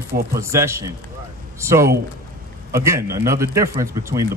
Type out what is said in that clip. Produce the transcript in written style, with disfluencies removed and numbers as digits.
For possession. So, again, another difference between the